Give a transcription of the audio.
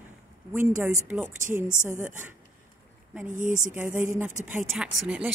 Windows blocked in so that many years ago they didn't have to pay tax on it. Let's